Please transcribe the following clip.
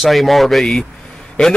same RV. And